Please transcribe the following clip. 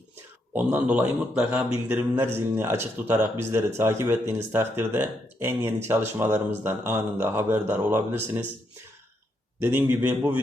Ondan dolayı mutlaka bildirimler zilini açık tutarak bizleri takip ettiğiniz takdirde en yeni çalışmalarımızdan anında haberdar olabilirsiniz. Dediğim gibi bu